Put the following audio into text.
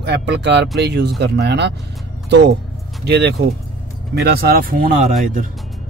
Apple CarPlay use करना है ना, तो ये देखो मेरा सारा फोन आ रहा है इधर।